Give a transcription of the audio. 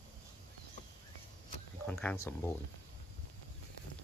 ค่อนข้างสมบูรณ์